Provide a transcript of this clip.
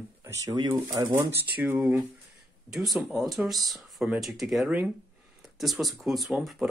I show you, I want to do some altars for Magic the Gathering. This was a cool swamp, but